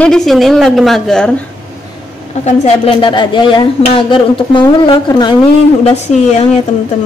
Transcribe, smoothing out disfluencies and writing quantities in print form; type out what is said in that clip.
Ini di sini lagi mager, akan saya blender aja ya. Mager untuk mengulek karena ini udah siang ya teman-teman.